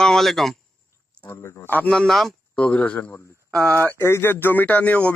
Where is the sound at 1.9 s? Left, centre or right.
Centre.